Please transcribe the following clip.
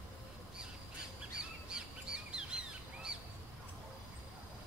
(no speech)